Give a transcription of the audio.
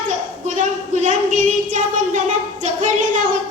गुलामगिरीच्या बंधनात जखडलेला होता.